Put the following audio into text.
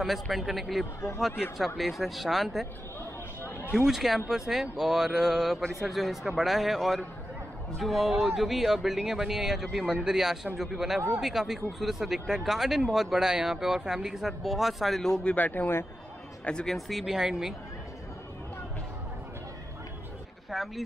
समय स्पेंड करने के लिए बहुत ही अच्छा प्लेस है, शांत है, ह्यूज कैंपस है और परिसर जो है इसका बड़ा है और जो भी बिल्डिंगें बनी है या जो भी मंदिर या आश्रम जो भी बना है वो भी काफ़ी खूबसूरत सा दिखता है। गार्डन बहुत बड़ा है यहाँ पे और फैमिली के साथ बहुत सारे लोग भी बैठे हुए हैं, as you can see behind me. Family.